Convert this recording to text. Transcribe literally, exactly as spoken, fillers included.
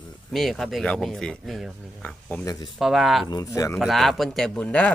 มีครับ เดี๋ยวผมสิ มีอยู่มีอยู่ อ่ะผมยังสิ เพราะว่า อุดหนุนเสือ บุญ น้ำ ปลาเพิ่นใจบุญเด้อ